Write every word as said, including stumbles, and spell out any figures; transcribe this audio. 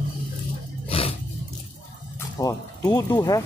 Ó, tudo